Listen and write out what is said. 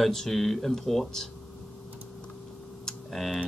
Go to import and